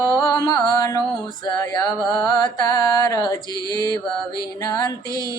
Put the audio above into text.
મનુષ્ય અવતાર, જીવ વિનંતી.